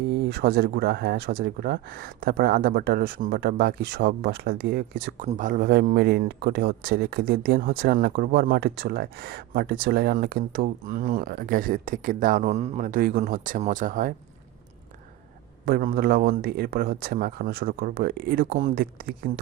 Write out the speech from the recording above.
সজের গুঁড়া, হ্যাঁ সজের গুঁড়া, তারপরে আদা বাটা, রসুন বাটা, বাকি সব মশলা দিয়ে কিছুক্ষণ ভালোভাবে মেরিনেট করে হচ্ছে রেখে দিয়ে দেন হচ্ছে রান্না করবো। আর মাটির চুলায় রান্না কিন্তু গ্যাসের থেকে দারুণ, মানে দুই গুণ হচ্ছে মজা হয়। পরিমাণ মতো লবণ দিয়ে এরপরে হচ্ছে মাখানো শুরু করবো। এরকম দেখতে কিন্তু।